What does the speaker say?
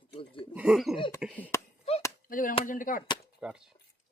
আমার জন্য কাট। কাটছি।